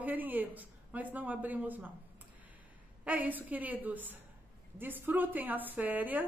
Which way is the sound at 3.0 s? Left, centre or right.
Right.